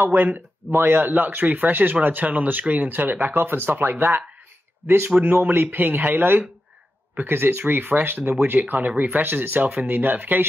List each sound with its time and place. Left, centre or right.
0.0 s speech: right
5.1 s speech: right